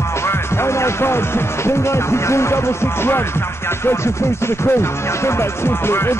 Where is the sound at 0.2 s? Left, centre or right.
Left.